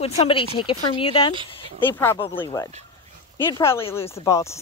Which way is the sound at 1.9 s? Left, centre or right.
Centre.